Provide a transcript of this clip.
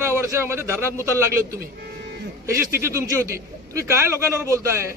वर्षामध्ये धरणात मुतायला लागले होते तुम्ही, अशी स्थिती तुमची होती. तुम्ही काय लोकांवर बोलताय?